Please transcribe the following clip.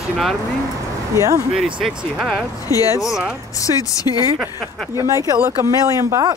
Army. Yeah. Very sexy hat. Yes. $2. Suits you. You make it look $1 million.